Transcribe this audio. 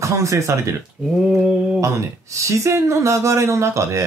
完成されてる。おー。自然の流れの中で、